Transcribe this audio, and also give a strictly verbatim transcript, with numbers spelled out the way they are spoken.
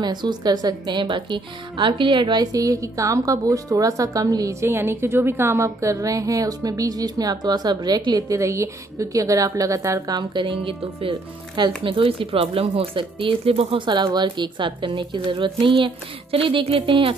महसूस कर सकते हैं। बाकी आपके लिए एडवाइस यही है कि काम का बोझ थोड़ा सा कम लीजिए, यानी कि जो भी काम आप कर रहे हैं उसमें बीच बीच में आप थोड़ा सा ब्रेक लेते रहिए, क्योंकि अगर आप लगातार काम करेंगे तो फिर हेल्थ में थोड़ी सी प्रॉब्लम हो सकती है। इसलिए बहुत सारा वर्क एक साथ करने की ज़रूरत नहीं है। चलिए देख लेते हैं।